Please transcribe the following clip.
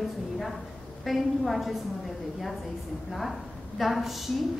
Prețuirea pentru acest model de viață exemplar, dar și